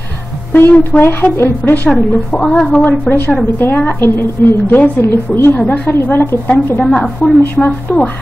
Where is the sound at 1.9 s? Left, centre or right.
Centre.